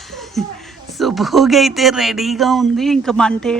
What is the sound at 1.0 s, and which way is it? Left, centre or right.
Speech, centre.